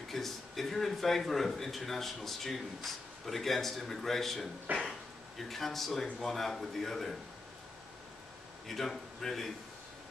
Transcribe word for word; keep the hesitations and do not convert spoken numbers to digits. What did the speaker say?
Because if you're in favor of international students but against immigration, you're cancelling one out with the other. You don't really.